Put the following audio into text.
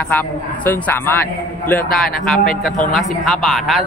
นะครับ ซึ่งสามารถเลือกได้นะครับ เป็นกระทงละ 15 บาทถ้า